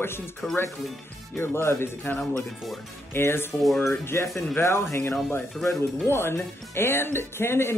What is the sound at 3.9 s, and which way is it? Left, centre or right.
Speech, left.